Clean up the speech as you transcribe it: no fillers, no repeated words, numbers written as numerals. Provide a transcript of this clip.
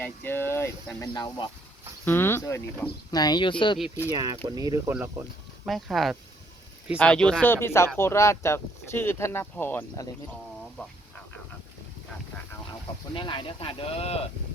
ยายเจ้ยว่าซั่นแม่นเราบอก หืม user นี่บอก ไหน user พี่ยาคนนี้หรือคนละคน ไม่ค่ะ พี่สาว user พี่สาวโคราชจะชื่อธนพรอะไรไม่ อ๋อบอกเอาเอาเอาค่ะค่ะเอาเอาขอบคุณหลายๆเด้อค่ะเด้อ